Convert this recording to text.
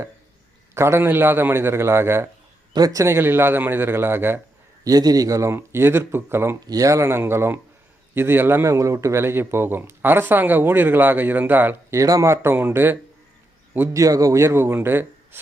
கடன் இல்லாத மனிதர்களாக, பிரச்சனைகள் இல்லாத மனிதர்களாக, எதிரிகளும் எதிர்ப்புகளும் ஏளனங்களும் இது எல்லாமே உங்களை விட்டு விலகி போகும். அரசாங்க ஊழியர்களாக இருந்தால் இடமாற்றம் உண்டு, உத்தியோக உயர்வு உண்டு.